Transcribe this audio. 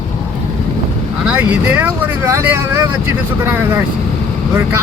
ஆனால் இதே ஒரு வேலையாகவே வச்சுட்டு சுற்றுறாங்க guys. ஒரு.